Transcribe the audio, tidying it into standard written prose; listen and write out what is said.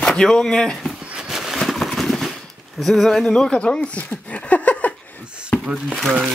Junge! Sind es am Ende nur Kartons? Spotify.